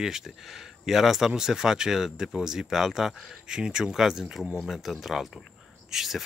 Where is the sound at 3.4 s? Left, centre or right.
Centre.